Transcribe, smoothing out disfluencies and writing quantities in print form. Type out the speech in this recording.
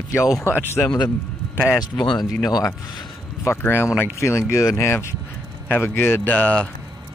If y'all watch some of them past ones, you know I fuck around when I'm feeling good and have a good